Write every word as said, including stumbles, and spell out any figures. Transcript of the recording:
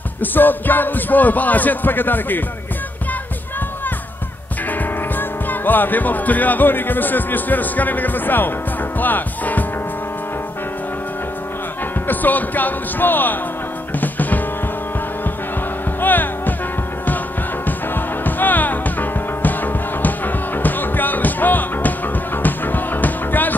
Eu sou de cá de Lisboa. Vá lá, gente para cantar aqui. Vá lá, tem uma oportunidade única, meus senhores e minhas senhoras, chegarem na gravação. Vá lá. Eu sou de cá de Lisboa. Olha. Ah. Sou de cá de Lisboa.